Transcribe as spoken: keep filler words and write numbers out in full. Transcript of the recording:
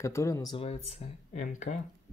Которая называется эм ка.